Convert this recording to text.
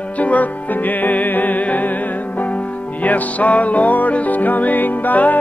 to earth again. Yes, our Lord is coming back.